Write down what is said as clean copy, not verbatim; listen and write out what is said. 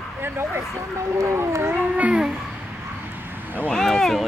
I want to know if